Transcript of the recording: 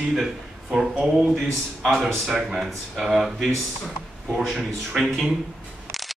That for all these other segments, this portion is shrinking.